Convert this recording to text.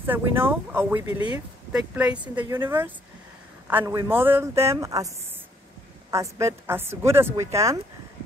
That we know or we believe take place in the universe, and we model them as good as we can.